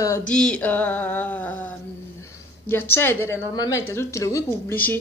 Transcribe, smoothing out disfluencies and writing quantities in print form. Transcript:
Di accedere normalmente a tutti i luoghi pubblici.